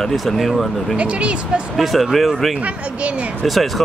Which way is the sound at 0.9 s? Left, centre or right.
Right.